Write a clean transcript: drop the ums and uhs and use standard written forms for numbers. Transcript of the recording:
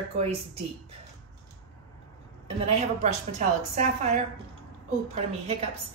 Turquoise Deep. And then I have a brushed metallic sapphire. Oh, pardon me, hiccups.